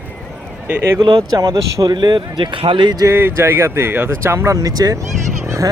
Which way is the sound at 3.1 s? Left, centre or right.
Right.